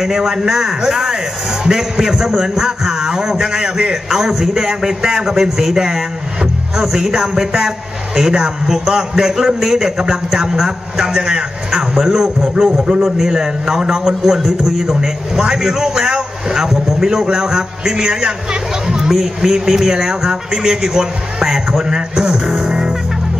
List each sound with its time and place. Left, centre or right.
0.0 s a man's voice: centre